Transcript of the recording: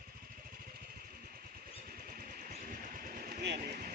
เนี่ยนี่